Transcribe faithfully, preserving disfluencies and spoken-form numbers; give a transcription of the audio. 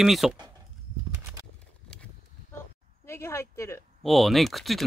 味噌。ネギ入ってる。おお、ネギくっついて。